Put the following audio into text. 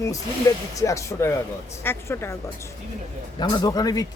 মুসলিমরা দিচ্ছে 100 টাকা গজ। 100 টাকা গজ। আমরা দোকানে বিক্রি।